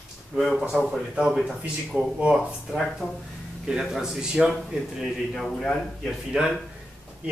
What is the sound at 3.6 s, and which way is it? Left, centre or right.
A man's voice, centre.